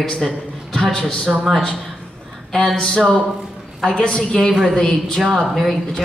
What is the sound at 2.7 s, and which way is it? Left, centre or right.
A woman's voice, centre.